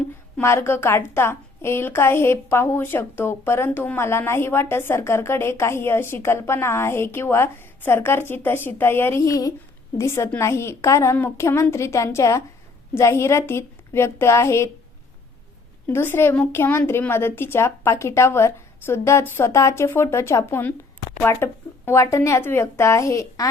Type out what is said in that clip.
मार्ग काढता येईल का हे पाहू शकतो. परंतु मला नाही वाटत सरकारकडे काही अशी कल्पना आहे किंवा सरकारची तशी तयारीही दिसत नाही, कारण मुख्यमंत्री त्यांच्या जाहिरातीत व्यस्त आहेत. दुसरे मुख्यमंत्री मदतीच्या पाकिटावर सुद्धा स्वतःचे फोटो छापून वाटण्यात व्यस्त आहे.